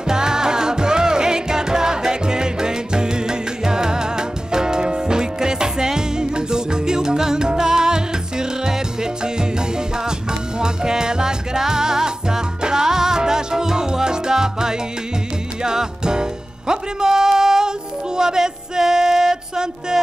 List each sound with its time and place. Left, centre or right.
0.1 s music: right
10.6 s music: right